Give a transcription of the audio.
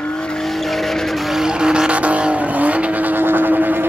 (no speech)